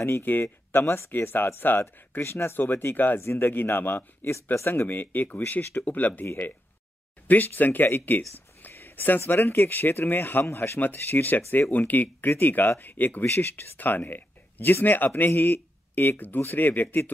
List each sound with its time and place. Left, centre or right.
0.2 s speech: left
7.2 s speech: left
8.6 s a sound: left
9.3 s speech: left
13.2 s speech: left
13.5 s speech: left